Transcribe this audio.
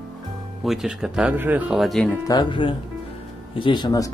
Вытяжка также, холодильник также. Здесь у нас